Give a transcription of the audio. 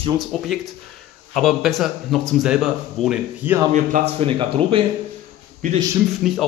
Investitionsobjekt, aber besser noch zum selber Wohnen. Hier haben wir Platz für eine Garderobe. Bitte schimpft nicht auf.